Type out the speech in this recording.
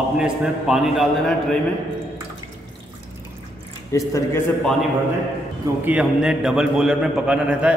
आपने इसमें पानी डाल देना है ट्रे में, इस तरीके से पानी भर दें, क्योंकि हमने डबल बॉयलर में पकाना रहता है।